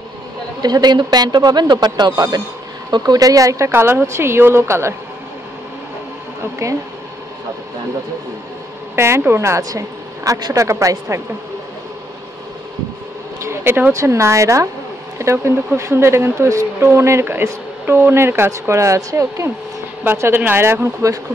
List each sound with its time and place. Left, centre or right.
0.6 s speech: right
8.9 s speech: right
13.4 s a sound: right
13.9 s speech: right
20.0 s speech: right